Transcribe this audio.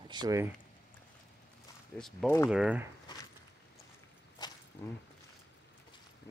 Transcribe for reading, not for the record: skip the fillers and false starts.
Actually, this boulder.